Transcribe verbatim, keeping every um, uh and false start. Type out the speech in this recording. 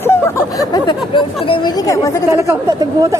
Kata, tengah imagine kan masa Kalau kamu tak tegur tak.